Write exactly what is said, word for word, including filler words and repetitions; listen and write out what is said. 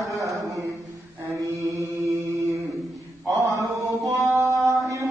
عذاب أليم. قالوا طائركم.